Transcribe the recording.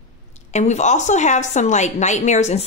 And we've also have some like nightmares and